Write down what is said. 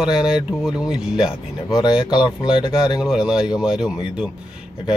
പറയാനായിട്ട് പോലും ഇല്ല. പിന്നെ കുറേ കളർഫുള്ളായിട്ട് കാര്യങ്ങൾ പറയാം, നായികമാരും ഇതും ഒക്കെ.